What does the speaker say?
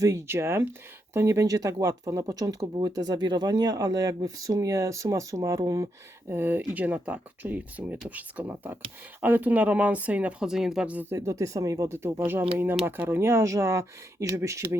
Wyjdzie. To nie będzie tak łatwo. Na początku były te zawirowania, ale jakby w sumie summa summarum idzie na tak, czyli w sumie to wszystko na tak. Ale tu na romanse i na wchodzenie dwa razy do tej samej wody to uważamy i na makaroniarza, i żebyście wy